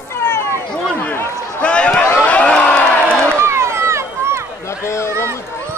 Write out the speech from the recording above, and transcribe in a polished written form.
Bun! Dacă rămâi.